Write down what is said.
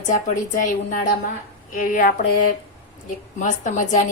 મજા પડી જાય ઉનાળામાં એવી આપણે એક મસ્ત મજાની.